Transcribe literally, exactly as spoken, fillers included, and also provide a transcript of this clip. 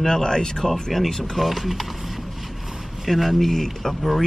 Vanilla iced coffee. I need some coffee. And I need a burrito.